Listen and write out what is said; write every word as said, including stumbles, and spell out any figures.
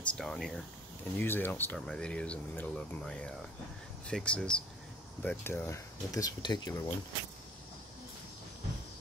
It's Don here, and usually I don't start my videos in the middle of my uh, fixes, but uh, with this particular one,